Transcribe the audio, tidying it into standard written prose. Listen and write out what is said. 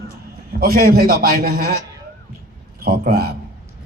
โอเค เพลงต่อไปนะฮะ ขอกราบ